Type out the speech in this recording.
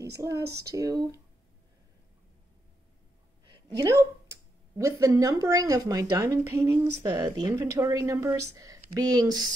These last two. You know, with the numbering of my diamond paintings, the inventory numbers being